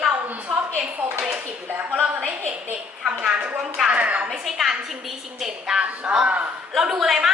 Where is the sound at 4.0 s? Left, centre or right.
Right.